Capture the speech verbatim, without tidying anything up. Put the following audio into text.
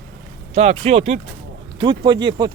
Так, все, тут, тут поді, по,